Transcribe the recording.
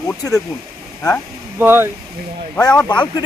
করছে দেখুন। হ্যাঁ ভাই, ভাই আমার বাল্ব কেটে।